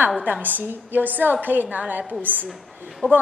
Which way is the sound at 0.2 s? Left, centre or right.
Right.